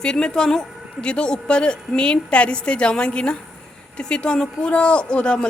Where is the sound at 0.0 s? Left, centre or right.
Centre.